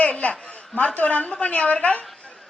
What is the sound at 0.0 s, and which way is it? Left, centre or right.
Chuckle, left.